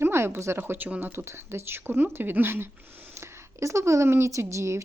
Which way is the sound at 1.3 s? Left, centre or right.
Right.